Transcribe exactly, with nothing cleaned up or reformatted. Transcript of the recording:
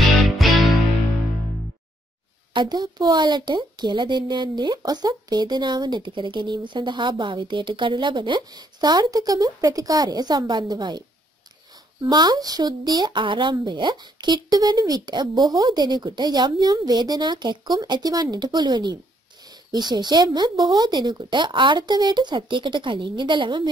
අද අප ඔයාලට කියලා දෙන්න යන්නේ ඔසප් වේදනාව නැති කර ගැනීම සඳහා භාවිතයට ගනු ලබන සාර්ථකම ප්‍රතිකාරය සම්බන්ධවයි. මාස් ශුද්ධිය ආරම්භය කිට්ටු වන විට බොහෝ දෙනෙකුට යම් යම් වේදනා කැක්කුම් ඇතිවන්නට පුළුවනි. විශේෂයෙන්ම බොහෝ දෙනෙකුට ආර්තවයට සතියකට කලින් ඉඳලම.